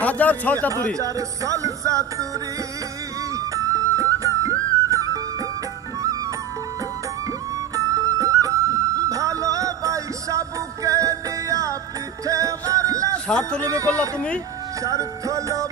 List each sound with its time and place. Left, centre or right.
0.0 s a man's voice: left
0.9 s music: right
3.3 s music: right
7.7 s music: right
13.3 s speech: centre
13.7 s music: right